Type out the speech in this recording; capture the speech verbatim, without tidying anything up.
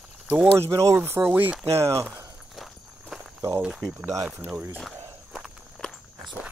The war's been over for a week now. All those people died for no reason. That's what.